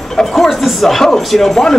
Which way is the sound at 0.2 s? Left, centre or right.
Centre.